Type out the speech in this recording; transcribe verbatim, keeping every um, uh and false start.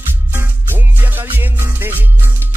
Cumbia caliente.